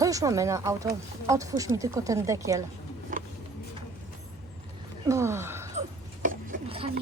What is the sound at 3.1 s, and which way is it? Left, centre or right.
Music, right.